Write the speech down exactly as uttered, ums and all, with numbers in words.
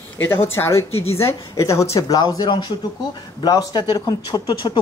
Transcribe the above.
এটা হচ্ছে আরও একটি ডিজাইন। এটা হচ্ছে ব্লাউজের অংশটুকু। ব্লাউজটাতে এরকম ছোট্ট ছোট্ট।